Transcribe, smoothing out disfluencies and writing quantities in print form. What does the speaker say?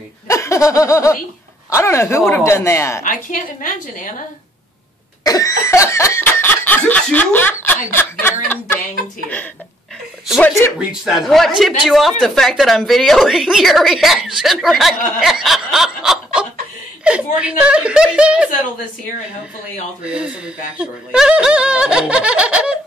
I don't know who would have done that. I can't imagine, Anna. Is it you? I guarantee it. She can't reach that high. What tipped you off the fact that I'm videoing your reaction right now? 49 degrees. We'll settle this here, and hopefully all three of us will be back shortly.